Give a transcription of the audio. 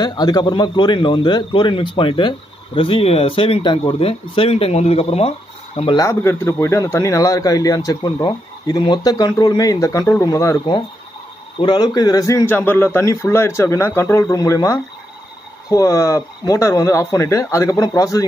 அதுக்கப்புறமா குளோரினில் வந்து chlorine mix பண்ணிவிட்டு சேவிங் டேங்க் வருது. சேவிங் டேங்க் வந்ததுக்கப்புறமா நம்ம லேபுக்கு எடுத்துகிட்டு போயிட்டு அந்த தண்ணி நல்லா இருக்கா இல்லையான்னு செக் பண்ணுறோம். இது மொத்த கண்ட்ரோலுமே இந்த கண்ட்ரோல் ரூமில் தான் இருக்கும். ஓரளவுக்கு இது ரெசீவிங் சேம்பரில் தண்ணி ஃபுல்லாகிடுச்சு அப்படின்னா கண்ட்ரோல் ரூம் மூலிமா மோட்டார் வந்து ஆஃப் பண்ணிவிட்டு அதுக்கப்புறம் ப்ராசஸிங்.